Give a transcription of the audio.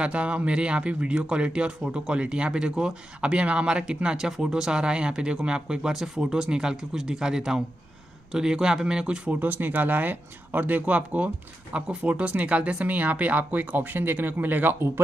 आता हूँ मेरे यहाँ पे वीडियो क्वालिटी और फोटो क्वालिटी। यहाँ पे देखो अभी हमारा कितना अच्छा फोटोज़ आ रहा है। यहाँ पे देखो मैं आपको एक बार से फ़ोटोज़ निकाल के कुछ दिखा देता हूँ। तो देखो यहाँ पे मैंने कुछ फ़ोटोज़ निकाला है और देखो आपको फ़ोटोज़ निकालते समय यहाँ पे आपको एक ऑप्शन देखने को मिलेगा ऊपर।